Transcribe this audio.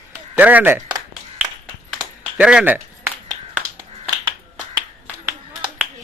తిరగండి తిరగండి.